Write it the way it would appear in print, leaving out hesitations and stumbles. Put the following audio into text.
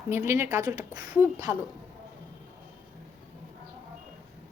মেবেলিনের কাজলটা খুব ভালো।